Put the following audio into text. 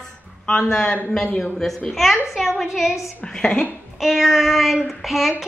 On the menu this week? Ham sandwiches. Okay. And pancakes.